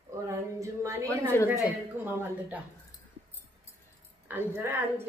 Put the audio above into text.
ஒரு 5 மணி 5:30 இருக்குமா வந்துட்டா. 5:30 5.